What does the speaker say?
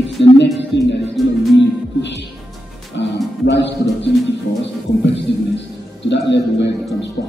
It's the next thing that is going to really push rice productivity for us, competitiveness, to that level where it becomes profitable.